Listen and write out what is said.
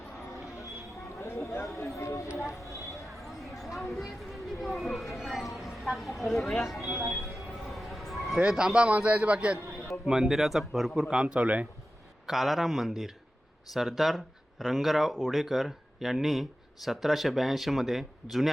हे थांबा, माणसं यायचे बाकी आहेत. मंदिराचं भरपूर काम चालू आहे. कालाराम मंदिर सरदार रंगराव ओढेकर यांनी 1782मध्ये जुन्या.